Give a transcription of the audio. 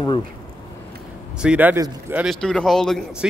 Roof. See, that is through the hole. See,